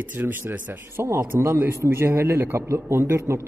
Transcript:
Getirilmiştir eser. Som altından ve üstü mücevherlerle kaplı 14.